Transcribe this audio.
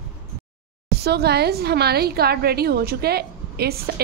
So guys, हमारा ही card ready हो चुका है। इस।